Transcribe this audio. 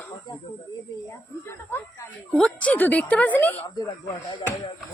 করছি তো, দেখতে পাসনি?